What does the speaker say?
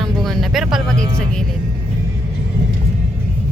Ang bunga na. Pero palma dito sa gilid.